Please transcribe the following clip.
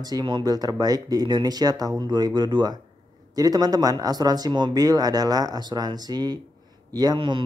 Mobil terbaik di Indonesia tahun 2022. Jadi teman-teman, asuransi mobil adalah asuransi yang